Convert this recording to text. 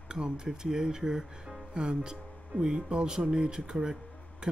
COM58 here, and we also need to connect